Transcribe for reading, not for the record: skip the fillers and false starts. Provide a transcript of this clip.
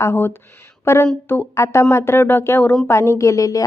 आहोत, परंतु आता मात्र डोक्यावरून पाणी गेलेले.